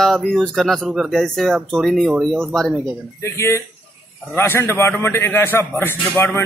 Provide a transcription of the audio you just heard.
अभी यूज करना शुरू कर दिया, इससे अब चोरी नहीं हो रही है, उस बारे में क्या कहना? देखिए, राशन डिपार्टमेंट एक ऐसा भ्रष्ट डिपार्टमेंट।